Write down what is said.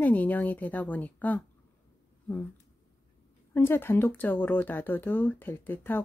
인형이 되다 보니까 혼자 단독적으로 놔둬도 될 듯하고.